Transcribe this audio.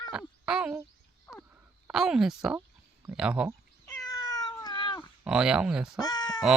아웅. 아웅 했어? 야호? 야옹 했어?